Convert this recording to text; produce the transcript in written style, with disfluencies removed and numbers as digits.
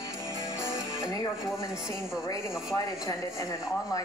A New York woman seen berating a flight attendant in an online.